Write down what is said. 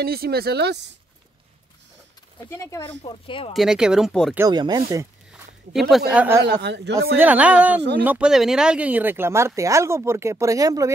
Venís y me celás. Ahí tiene que ver un porqué, va. Tiene que ver un porqué, obviamente. Y pues así de la nada no puede venir alguien y reclamarte algo, porque, por ejemplo,